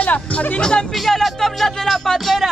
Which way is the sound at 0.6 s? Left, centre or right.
Left.